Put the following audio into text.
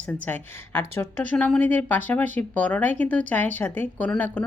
চায়। আর ছোট্ট সোনামণিদের পাশাপাশি বড়রাই কিন্তু চায়ের সাথে কোনো না কোনো।